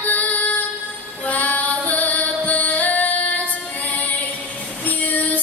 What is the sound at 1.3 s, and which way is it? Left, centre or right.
Music, left.